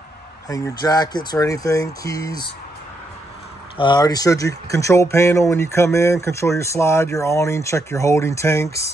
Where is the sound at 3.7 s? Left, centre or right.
Centre.